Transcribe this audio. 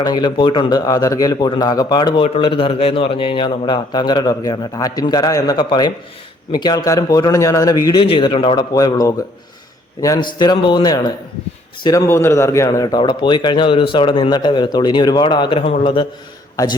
ആണെങ്കിലും പോയിട്ടുണ്ട്, ആ ദർഗയിൽ പോയിട്ടുണ്ട്. ആകപ്പാട് പോയിട്ടുള്ളൊരു ദർഗ എന്ന് പറഞ്ഞു കഴിഞ്ഞാൽ നമ്മുടെ ആറ്റാങ്കര ദർഗയാണ് കേട്ടോ. ആറ്റിൻകര എന്നൊക്കെ പറയും. മിക്ക ആൾക്കാരും പോയിട്ടുണ്ട്. ഞാൻ അതിനെ വീഡിയോയും ചെയ്തിട്ടുണ്ട് അവിടെ പോയ വ്ളോഗ്. ഞാൻ സ്ഥിരം പോകുന്നതാണ്, സ്ഥിരം പോകുന്നൊരു ദർഗയാണ് കേട്ടോ. അവിടെ പോയി കഴിഞ്ഞാൽ ഒരു ദിവസം അവിടെ നിന്നിട്ടേ വരത്തുള്ളൂ. ഇനി ഒരുപാട് ആഗ്രഹമുള്ളത്.